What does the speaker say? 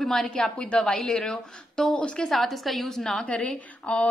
बीमारी की आप कोई दवाई ले रहे हो तो उसके साथ इसका यूज ना करें। और।